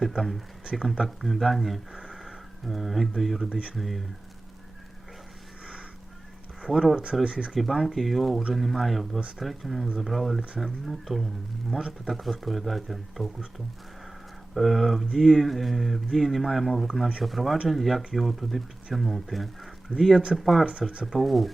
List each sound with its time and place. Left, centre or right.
0.0 s speech: centre
2.2 s a sound: centre
3.2 s speech: centre
6.9 s speech: right
7.5 s speech: centre
14.5 s speech: centre